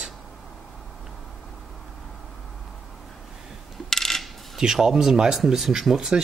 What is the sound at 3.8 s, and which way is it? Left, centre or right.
Coin, centre.